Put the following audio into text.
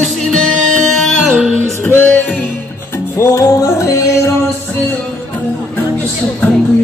Wishing I was away for my head on a silver plate, just a puppy.